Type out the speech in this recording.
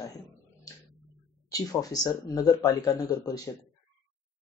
आहे. Chief officer, नगरपालिका, नगर परिषद.